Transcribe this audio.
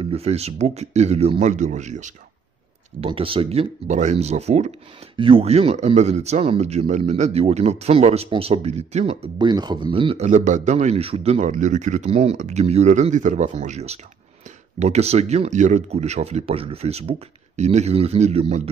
Le Facebook i d le mal de la JSK. Donc ass-agi, Brahim Zafour yugi ama d netta ama d Ǧamal Menad i wakken ad ṭṭfen la responsabilité n wayen xedmen, ala beɛda ayen icudden ɣer les recrutements n yimyuraren di terbaɛt n la JSK. Donc ass-agi, yerra-d kullec ɣef les pages n Facebook, yenna-k d nutni le mal de